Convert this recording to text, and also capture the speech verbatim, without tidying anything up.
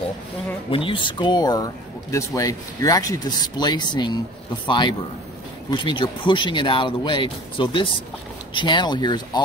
Mm-hmm. When you score this way, you're actually displacing the fiber, which means you're pushing it out of the way. So this channel here is